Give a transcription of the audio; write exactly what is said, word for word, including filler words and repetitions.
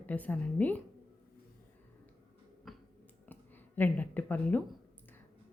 పెట్టేశానండి. రెండు అరటిపళ్ళు.